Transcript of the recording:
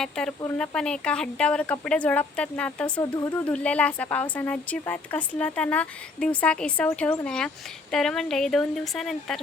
तर पूर्णपणे एका हड्डावर कपडे झोडपतात ना तसो धुधू धुरलेला असा पावसानं, अजिबात कसला त्यांना दिवसाक इसव ठेवूक नाही. तर मंडळी, 2 दिवसानंतर.